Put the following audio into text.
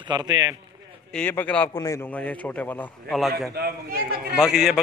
करते हैं। ये बकरा आपको नहीं दूंगा, ये छोटे वाला अलग है। बाकी ये।